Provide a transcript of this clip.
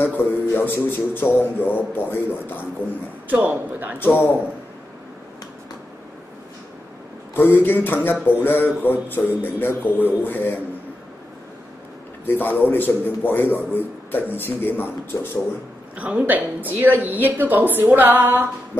佢有少少裝咗薄熙來彈弓啊，裝佢彈弓。裝。佢已經褪一步咧，個罪名咧告佢好輕。你大佬，你信唔信薄熙來會得2000幾萬着數咧？肯定唔止啦，2億都講少啦。唔